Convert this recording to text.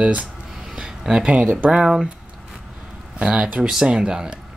Is. And I painted it brown, and I threw sand on it.